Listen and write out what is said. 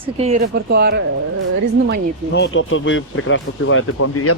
Такий репертуар різноманітний. Ну, тобто ви прекрасно співаєте по-англійськи. Я